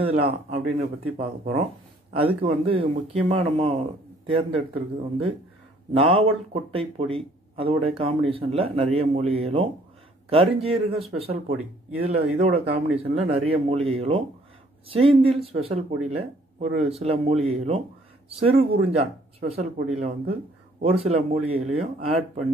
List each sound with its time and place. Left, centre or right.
0.0 s speech: right
17.0 s speech: right